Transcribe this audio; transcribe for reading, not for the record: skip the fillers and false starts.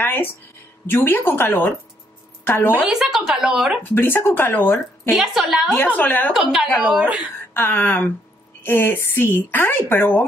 Es lluvia con calor, calor. Brisa con calor. Brisa con calor. Día soleado día soleado con calor. Sí. Ay, pero oh.